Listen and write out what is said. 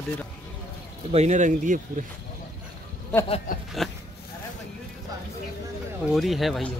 भाई ने रंग दिए पूरे। और ही है भाई।